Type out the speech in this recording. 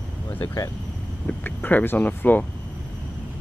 Where's the crab? The crab is on the floor.